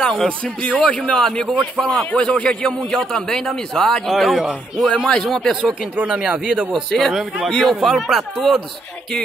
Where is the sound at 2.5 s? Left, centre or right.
Centre.